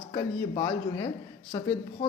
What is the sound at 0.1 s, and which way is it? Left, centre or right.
A man's voice, centre.